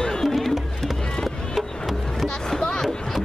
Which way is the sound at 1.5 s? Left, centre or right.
Centre.